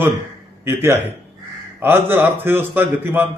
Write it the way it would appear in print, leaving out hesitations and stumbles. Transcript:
येथे आहे. आज जर अर्थव्यवस्था गतिमान.